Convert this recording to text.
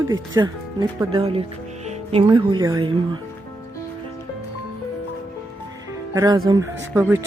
Знаходиться неподалік, і ми гуляємо разом з павичем.